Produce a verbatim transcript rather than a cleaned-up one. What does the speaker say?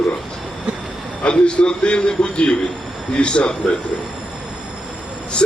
Адміністративні будівлі п'ятдесят метрів.